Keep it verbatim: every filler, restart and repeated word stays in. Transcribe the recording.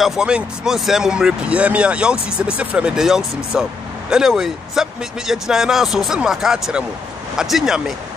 Abusuafoɔ, me mo nsɛm mo mmerɛ pii ɛmi a Young C sɛ mese frɛ me the Young himself. Anyway, sɛ yɛgyina yɛn nan so sɛ maka akyerɛ mo agye Nyame.